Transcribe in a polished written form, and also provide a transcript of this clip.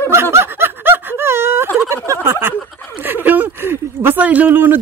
Yung, basta ilulunod.